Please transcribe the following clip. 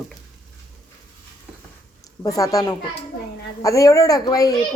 बस आता नको. आता एवढं एवढं बाई.